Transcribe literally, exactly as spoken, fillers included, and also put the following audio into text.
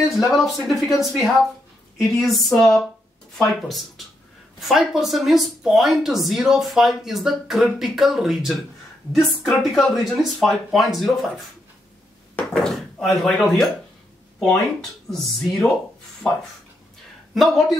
Level of significance we have? It is uh, five percent. five percent means zero point zero five is the critical region. This critical region is five point zero five. I'll write down here zero point zero five. Now what is